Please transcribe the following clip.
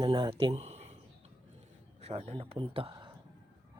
Na natin. Sana napunta.